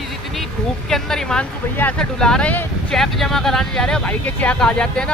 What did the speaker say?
इतनी धूप के अंदर हिमांशु भैया ऐसे डुला रहे हैं, चेक जमा कराने जा रहे हैं, भाई के चेक आ जाते हैं ना।